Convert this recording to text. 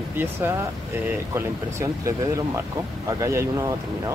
Empieza con la impresión 3D de los marcos. Acá ya hay uno terminado.